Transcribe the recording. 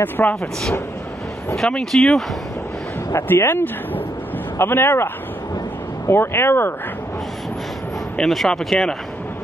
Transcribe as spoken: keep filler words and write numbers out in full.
Profits coming to you at the end of an era or error in the Tropicana.